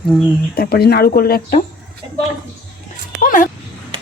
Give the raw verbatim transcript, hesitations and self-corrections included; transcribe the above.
তারপরে নাড়ু করলো একটা। ও মা।